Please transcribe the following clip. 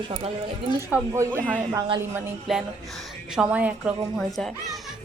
সকালবেলা, কিন্তু সব ওই হয়, বাঙালি মানে প্ল্যান সময় একরকম হয়ে যায়।